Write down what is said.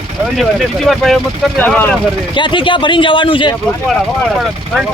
બીજી વાર ભાઈ એમ જ કરજે. ક્યાંથી ક્યાં ભરીને જવાનું છે? વકવાડા, વકવાડા.